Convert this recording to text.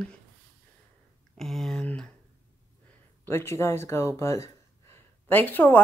And let you guys go, but thanks for watching.